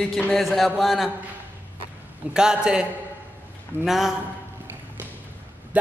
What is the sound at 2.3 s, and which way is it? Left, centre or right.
Speech, centre.